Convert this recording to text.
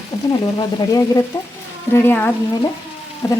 ಅಲ್ಲಿವರೆಗೂ ಅದು ರೆಡಿಯಾಗಿರುತ್ತೆ. ರೆಡಿ ಆದಮೇಲೆ ಅದನ್ನು.